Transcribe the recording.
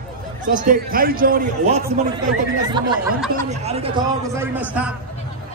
そして会場にお集まりいただいた皆様も本当にありがとうございました。